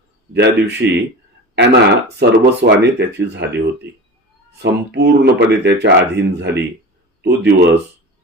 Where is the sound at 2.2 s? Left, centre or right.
Right.